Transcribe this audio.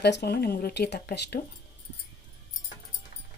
ಅರ್ಧ ಸ್ಪೂನು ನಿಮ್ಗೆ ರುಚಿ ತಕ್ಕಷ್ಟು.